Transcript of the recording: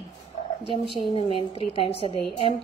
Diyan mo siya inumin 3 times a day.